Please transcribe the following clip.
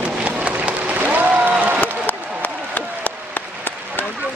여기에.